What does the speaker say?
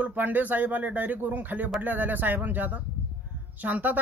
पांडे साहेब आले, डायरेक्ट वरून खाली बदल्या झाल्या साहेबांच्या. आता शांतता.